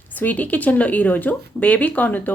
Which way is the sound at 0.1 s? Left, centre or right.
Left.